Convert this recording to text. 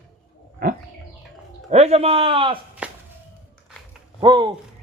হ্যাঁ? এই যে মাছ কো।